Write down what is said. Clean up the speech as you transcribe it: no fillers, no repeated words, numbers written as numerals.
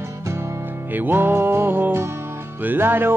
Hey, whoa, well I don't.